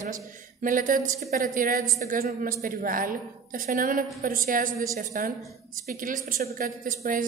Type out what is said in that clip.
Μας, μελετώντας και παρατηρώντας τον κόσμο που μας περιβάλλει, τα φαινόμενα που παρουσιάζονται σε αυτόν, τις ποικίλες προσωπικότητες που